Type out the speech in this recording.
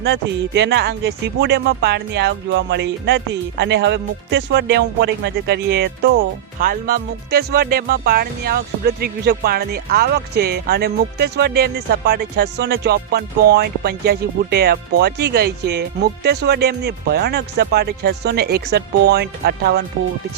નથી. તેના અંગે સીપુ ડેમમાં પાણીની આવક જોવા મળી નથી. અને હવે મુક્તેશ્વર ડેમ ઉપર એક નજર કરીએ તો હાલમાં મુક્તેશ્વર ડેમમાં પાણીની આવક 37 ક્યુસેક પાણીની આવક છે અને મુક્તેશ્વર ડેમની સપાટી 654.85 ફૂટે પહોંચી ગઈ છે. મુક્તેશ્વર ડેમની ભયાનક સપાટી 661.58 ફૂટ.